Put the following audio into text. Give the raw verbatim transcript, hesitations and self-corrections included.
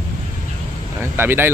Đấy, tại vì đây.